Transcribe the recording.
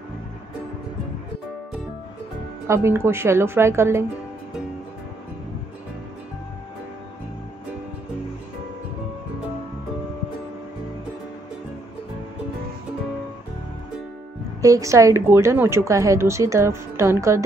अब इनको shallow fry कर लें। एक साइड गोल्डन हो चुका है, दूसरी तरफ टर्न कर दें।